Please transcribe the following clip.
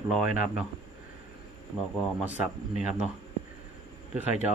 ร้อยนะครับเนาะ เราก็มาสับนี่ครับเนาะ ถ้าใครจะ